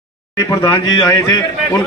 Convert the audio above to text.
प्रधान जी आए थे उन।